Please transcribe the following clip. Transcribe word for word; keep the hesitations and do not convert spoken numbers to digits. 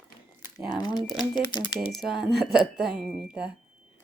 예, 아몬드 엔젤 제일 좋아하는 사탕입니다.